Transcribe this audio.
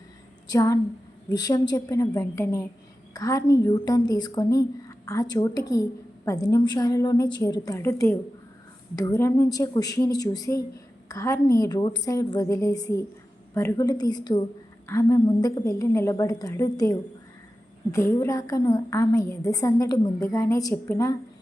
John విషయం చెప్పిన వెంటనే కార్ని యూటర్న్ తీసుకొని ఆ చోటికి 10 నిమిషాలలోనే చేరుతాడు దేవ్. దూరం నుంచే ఖుషీని చూసి కార్ని రోడ్ సైడ్ వదిలేసి పరుగులు తీస్తూ ఆమె ముందుకు వెళ్ళి నిలబడతాడు దేవ్. దేవ్ రాకను ఆమె ఎద సందడి ముందుగానే చెప్పినా.